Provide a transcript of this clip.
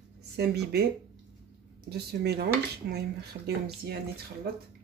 S'imbiber de ce mélange. المهم نخليو مزيان يتخلط.